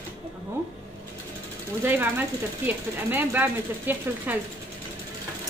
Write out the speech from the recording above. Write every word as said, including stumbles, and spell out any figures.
اهو. وزي ما عملت تفتيح في الامام بعمل تفتيح في الخلف.